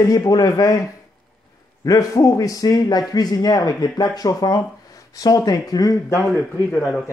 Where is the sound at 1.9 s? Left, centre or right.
Left.